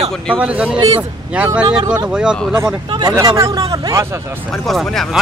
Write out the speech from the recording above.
तपाईँले झन् यहाँ गएर एड गर्नुभयो अर्को ल भन्नु। हस् हस् हस्। अनि कस्तो भने हाम्रो।